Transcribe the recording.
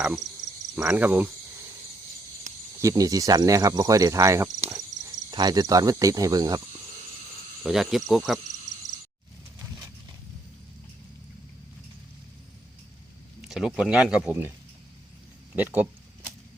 หมานครับผม คลิปนี้สีสันเนี่ยครับไม่ค่อยได้ถ่ายครับ ถ่ายแต่ตอนมันติดให้เบิ่งครับ ขออนุญาตเก็บกบครับ สรุปผลงานครับผมเนี่ย เบ็ดกบ